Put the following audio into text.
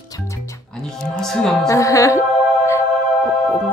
찹찹찹. 아니, 이 맛은 하면서.